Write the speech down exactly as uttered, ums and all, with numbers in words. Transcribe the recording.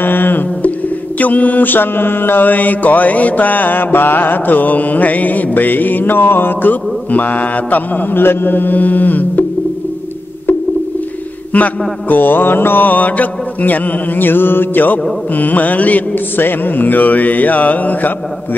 Chúng sanh nơi cõi ta bà thường hay bị nó cướp mà tâm linh. Mắt của nó rất nhanh như chớp, liếc xem người ở khắp.